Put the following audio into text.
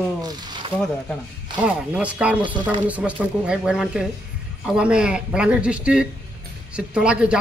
କହ ଦାଦା, କାଣା? ହଁ, ନମସ୍କାର ମୋର ଶ୍ରୋତା ବନ୍ଧୁ ସମସ୍ତଙ୍କୁ, ଭାଇ ବହେନ ମାନକେ। ଆଉ ଆମେ ବଲାଙ୍ଗୀର ଡିଷ୍ଟ୍ରିକ୍ଟ ଶିବତଲାକେ।